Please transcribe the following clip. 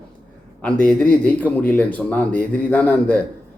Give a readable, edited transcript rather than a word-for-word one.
அந்த எதிரியை ஜெயிக்க முடியலன்னு சொன்னால் அந்த எதிரி தானே அந்த.